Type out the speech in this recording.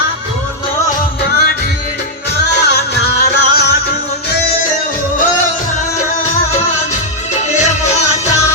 બોલો માડી નારા ગુંજે હો. એ માતા.